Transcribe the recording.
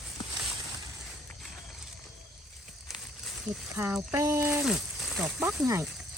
เห็ดขาวแป้ง ดอกบักใหญ่